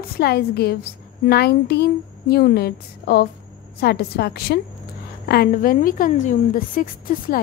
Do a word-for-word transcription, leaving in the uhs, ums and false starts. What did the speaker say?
Slice gives nineteen units of satisfaction, and when we consume the sixth slice.